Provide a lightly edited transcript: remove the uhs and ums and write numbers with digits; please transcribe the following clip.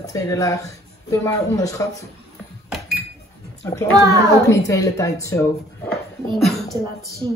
Tweede laag. Doe maar onder, schat. Maar klanten doen ook niet de hele tijd zo. Nee, maar om te laten zien.